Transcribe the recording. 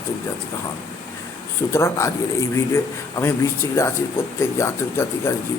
জাতিকা হন। সুতরাং আজকের এই ভিডিও আমি বৃশ্চিক রাশির প্রত্যেক জাতক জাতিকার।